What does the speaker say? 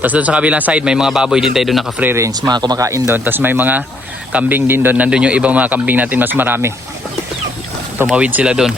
Tapos doon sa kabilang side, may mga baboy din tayo doon naka free range, mga kumakain doon. Tapos may mga kambing din doon. Nandun yung ibang mga kambing natin, mas marami. Tumawid sila doon.